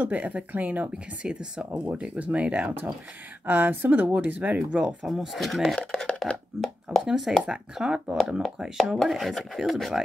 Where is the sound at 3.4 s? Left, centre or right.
Right.